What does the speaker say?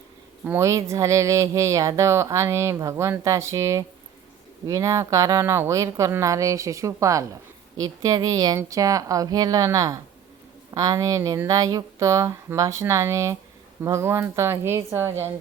मोहित झालेले हे यादव आणि भगवंताशी विनाकारण वैर करणारे शिशुपाल इत्यादी यांच्या अवहेलना आणि निंदायुक्त भाषणाने भगवंत हीच.